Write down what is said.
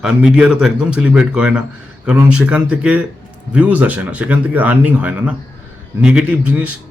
আর মিডিয়ারা তো একদম সেলিব্রেট করে না, কারণ সেখান থেকে ভিউজ আসে না, সেখান থেকে আর্নিং হয় না। না, নেগেটিভ জিনিস।